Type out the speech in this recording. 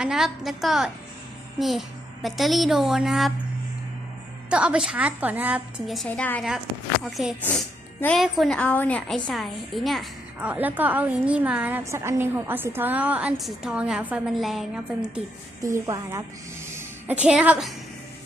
นะครับ แล้วก็ นี่แบตเตอรี่โดรนนะครับ ต้องเอาไปชาร์จก่อนนะครับ ถึงจะใช้ได้นะครับ โอเค แล้วให้คุณเอาเนี่ยไอ้สายไอ้เนี่ยเอาแล้วก็เอาไอ้นี่มานะครับสักอันหนึ่งผมเอาสีทองแล้วเอาอันสีทองอ่ะไฟมันแรงนะไฟมันติดดีกว่านะครับ โอเคนะครับ